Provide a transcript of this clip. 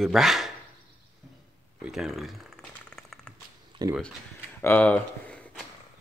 Good, bruh. We can't really. Anyways.